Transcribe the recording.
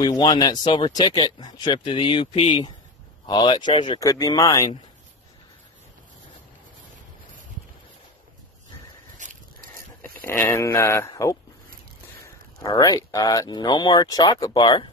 We won that silver ticket, trip to the UP. All that treasure could be mine. And, oh, all right, no more chocolate bar.